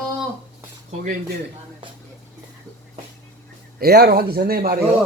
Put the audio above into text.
거기에 이제 에아로 하기 전에 말이에요.